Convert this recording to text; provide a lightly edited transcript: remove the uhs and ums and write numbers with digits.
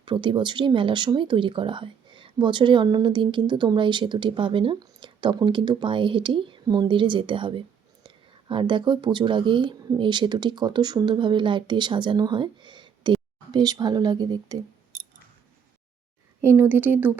প্রতি বছরই মেলার সময় তৈরি করা হয়। বছরের অন্যান্য দিন কিন্তু তোমরা এই সেতুটি পাবে না, তখন কিন্তু পায়ে হেঁটেই মন্দিরে যেতে হবে। আর দেখো, পুজোর আগেই এই সেতুটি কত সুন্দরভাবে লাইট দিয়ে সাজানো হয়, বেশ ভালো লাগে দেখতে। এই নদীটির দু।